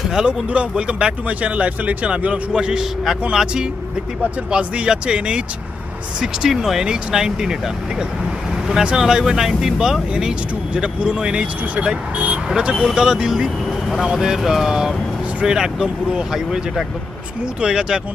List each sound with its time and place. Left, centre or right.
0.1 s speech: centre
8.6 s speech: centre